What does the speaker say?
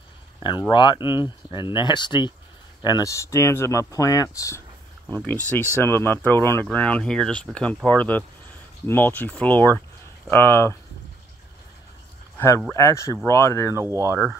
and rotten and nasty, and the stems of my plants, I don't know if you can see some of them I throw it on the ground here, just become part of the mulchy floor, had actually rotted in the water.